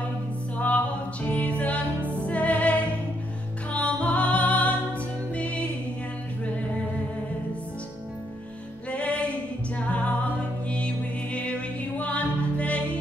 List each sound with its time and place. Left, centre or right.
0.6 s music: left
8.9 s music: left
12.0 s music: left